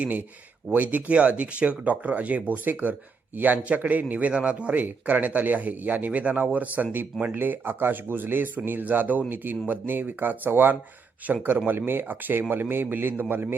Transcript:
वैद्यकीय अधीक्षक डॉक्टर अजय भोसेकर यांच्याकडे निवेदनाद्वारे करण्यात आले आहे. या निवेदनावर संदीप मंडले, आकाश गुजले, सुनील जाधव, नितीन मदने, विकास चव्हाण, शंकर मलमे, अक्षय मलमे, मिलिंद मलमे.